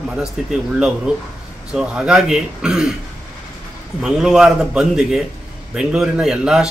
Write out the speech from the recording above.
ಮನಸ್ಥಿತಿ ಉಳ್ಳವರು. ಸೊ ಹಾಗಾಗಿ ಮಂಗಳವಾರದ ಬಂದ್ಗೆ ಬೆಂಗಳೂರಿನ ಎಲ್ಲ.